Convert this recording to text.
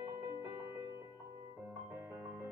(no speech)